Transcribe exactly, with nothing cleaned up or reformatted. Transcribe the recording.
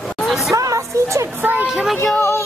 Mama, see Chick-fil-A. Can we go?